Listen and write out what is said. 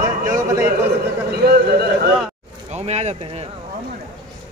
जगह बताइए, कौन सी जगह है? गाँव में आ जाते हैं।